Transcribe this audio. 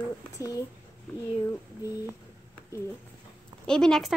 T U V E. Maybe next time.